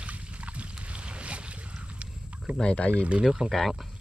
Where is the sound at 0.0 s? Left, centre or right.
Right.